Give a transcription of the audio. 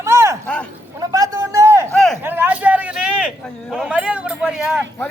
உன்னை பார்த்த உடனே எனக்கு ஆசையா இருக்குது. உனக்கு மரியாதை கூட போறியா?